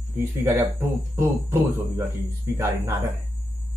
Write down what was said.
ဒီ speaker တွေကဘူဘူဘူဆိုပြီးတော့ဒီ speaker တွေနာတတ်တယ်။